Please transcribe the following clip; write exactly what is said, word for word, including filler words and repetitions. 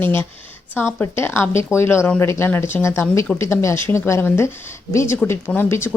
நீங்கள் சாப்பிட்டு அப்படியே கோயிலில் ஒரு ரவுண்ட் அடிக்கலாம்னு நடிச்சுங்க. தம்பி, குட்டி தம்பி அஸ்வினுக்கு வேறு வந்து பீச்சு கூட்டிகிட்டு போனோம். பீச்சு.